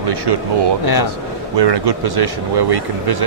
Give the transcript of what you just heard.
Should more, because we're in a good position where we can visit.